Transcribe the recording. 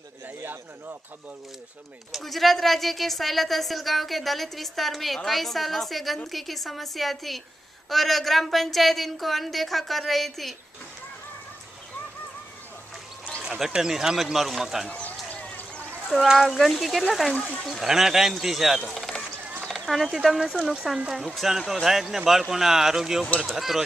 એટલે એ આપણે ન ખબર હોય સમય. गुजरात राज्य के सायला तहसील गांव के दलित विस्तार में कई सालों से गंदगी की समस्या थी और ग्राम पंचायत इनको अनदेखा कर रही थी। આ ગટરની સામે જ મારું મકાન. તો આ ગંદકી કેટલા ટાઈમથી છે? ઘણા ટાઈમથી છે આ તો. આનાથી તમને શું નુકસાન થાય? નુકસાન તો થાય જ ને, બાળકોના આરોગ્ય ઉપર ખતરો.